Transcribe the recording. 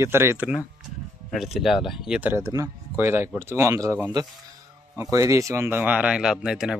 ಈ ಥರ ಇದ್ರೂ ನಡೀತಿಲ್ಲ ಅಲ್ಲ, ಈ ಥರ ಇದ್ರೂ ಕೊಯ್ದು ಹಾಕಿಬಿಡ್ತೀವಿ. ಒಂದ್ರದಾಗ ಒಂದು ಕೊಯ್ದು ಒಂದು ವಾರ ಇಲ್ಲ 15 ದಿನ.